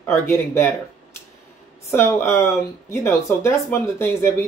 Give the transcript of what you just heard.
are getting better. So, you know, so that's one of the things that we